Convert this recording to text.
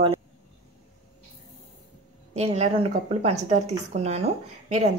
నేను ఇలా 2 కప్పులు పంచదార తీసుకున్నాను. మీరు ఎంత